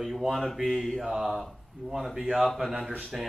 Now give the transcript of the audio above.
You want to be up and understand.